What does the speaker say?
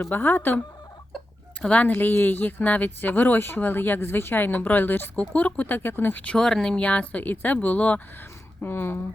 Багато. В Англії їх навіть вирощували як звичайну бройлерську курку, так як у них чорне м'ясо, і це було.